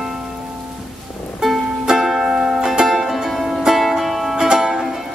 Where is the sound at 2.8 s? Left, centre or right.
Centre.